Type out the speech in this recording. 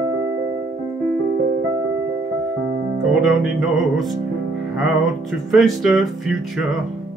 God only knows how to face the future.